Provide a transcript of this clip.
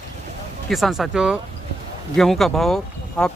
किसान साथियों, गेहूं का भाव आप।